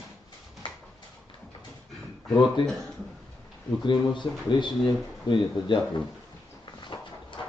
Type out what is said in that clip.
Проти? Утримався? Рішення прийнято. Дякую.